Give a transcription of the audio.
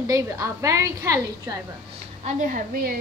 David are very careless driver, and they have very.